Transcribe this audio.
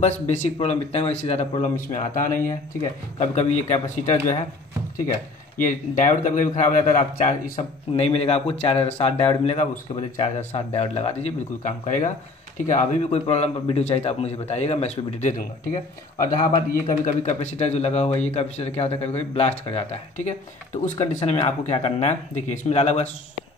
बस basic problem इतना है, इससे ज़्यादा प्रॉब्लम इसमें आता नहीं है, ठीक है। कभी कभी ये कैपेसिटर जो है, ठीक है, ये डायोड कभी कभी ख़राब हो जाता है, आप चार ये सब नहीं मिलेगा आपको, 4060 डायोड मिलेगा, उसके बदले 4060 डायोड लगा दीजिए, बिल्कुल काम करेगा, ठीक है। अभी भी कोई प्रॉब्लम पर वीडियो चाहिए तो आप मुझे बताइएगा, मैं इस पर वीडियो दे दूंगा, ठीक है। और रहा बात ये कभी कभी कैपेसिटर जो लगा हुआ है, ये कैपेसिटर क्या होता है, कभी कभी ब्लास्ट कर जाता है, ठीक है। तो उस कंडीशन में आपको क्या करना है, देखिए इसमें डाला हुआ।